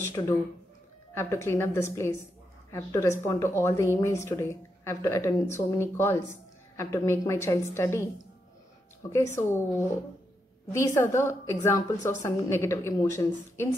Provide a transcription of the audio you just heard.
To do. I have to clean up this place. I have to respond to all the emails today. I have to attend so many calls. I have to make my child study. Okay, so these are the examples of some negative emotions. In